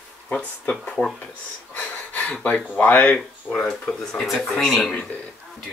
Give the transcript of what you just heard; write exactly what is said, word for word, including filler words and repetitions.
What's the porpoise? Like, why would I put this on my It's a cleaning. face every day? Do